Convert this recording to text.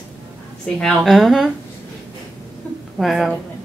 See how? Uh-huh. Wow.